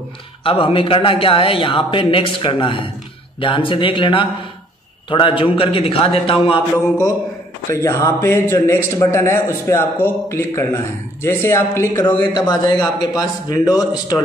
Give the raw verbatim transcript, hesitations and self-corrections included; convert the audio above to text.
अब हमें करना क्या है, यहाँ पे नेक्स्ट करना है। ध्यान से देख लेना, थोड़ा जूम करके दिखा देता हूँ आप लोगों को। तो यहाँ पे जो नेक्स्ट बटन है उस पर आपको क्लिक करना है। जैसे आप क्लिक करोगे तब आ जाएगा आपके पास विंडो इंस्टॉल।